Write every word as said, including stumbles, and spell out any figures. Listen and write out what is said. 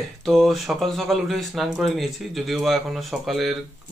তো সকাল সকাল উঠে স্নান করে নিয়েছি, যদিও বা এখনো সকালের।